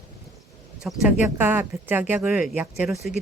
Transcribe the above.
적작약과 백작약을 약재로 쓰기도.